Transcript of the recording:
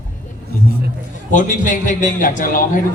อือฮึผมมีเพลงเพลงหนึ่งอยากจะร้องให้ทุก